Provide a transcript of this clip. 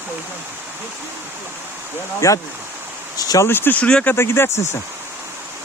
Ya çalıştır, şuraya kadar gidersin sen.